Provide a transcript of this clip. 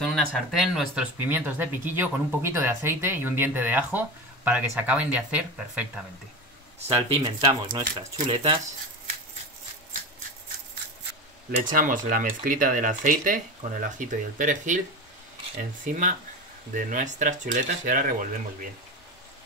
En una sartén nuestros pimientos de piquillo con un poquito de aceite y un diente de ajo para que se acaben de hacer perfectamente. Salpimentamos nuestras chuletas. Le echamos la mezclita del aceite con el ajito y el perejil encima de nuestras chuletas y ahora revolvemos bien.